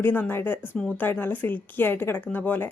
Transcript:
നന്നായിട്ട് സ്മൂത്തായിട്ട് നല്ല സിൽക്കി ആയിട്ട് കിടക്കുന്ന പോലെ.